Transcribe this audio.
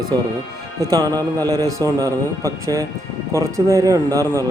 രസമായിരുന്നു. അത് കാണാനും നല്ല രസമുണ്ടായിരുന്നു. പക്ഷേ കുറച്ച് നേരം ഉണ്ടായിരുന്നുള്ളൂ.